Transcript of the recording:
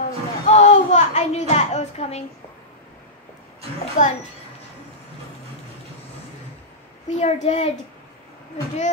Oh, what? I knew that it was coming. A bunch. We are dead. We're dead.